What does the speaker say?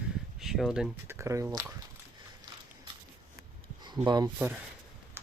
Ще один підкрилок. Бампер.